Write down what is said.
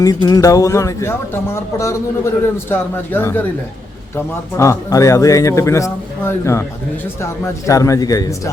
ഇനി ഉണ്ടാവുമെന്നാണ്. ഞാൻ ടമാർ പടാർ എന്ന് പറഞ്ഞ പരിപാടിയാണ് സ്റ്റാർ മാജിക്, അതെനിക്കറിയില്ലേ? ടമാർ പടാർ. അറിയാം. അത് കഴിഞ്ഞിട്ട് പിന്നെ അതിനുശേഷം star magic. Star magic ആയി.